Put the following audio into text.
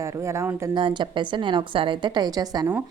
ఎలా ఉంటుందో అని చెప్పేసి నేను ఒకసారి అయితే ట్రై చేశాను.